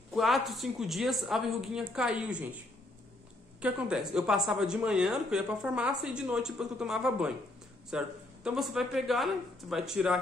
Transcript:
4, 5 dias a verruguinha caiu, gente. O que acontece? Eu passava de manhã, que eu ia pra farmácia, e de noite depois que eu tomava banho, certo? Então você vai pegar, né? Você vai tirar.